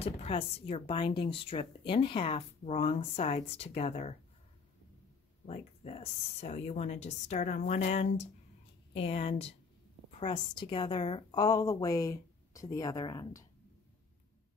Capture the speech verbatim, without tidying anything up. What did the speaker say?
To press your binding strip in half, wrong sides together, like this. So you want to just start on one end and press together all the way to the other end.